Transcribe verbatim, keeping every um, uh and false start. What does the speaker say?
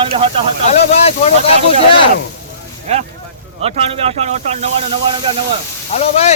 હાલો ભાઈ, થોડું કાકુ છે. હે, અઠાણું બે, અઠાણું, અઠાણું, નવ્વાણું, નવ્વાણું બે, નવ્વાણું. હાલો ભાઈ.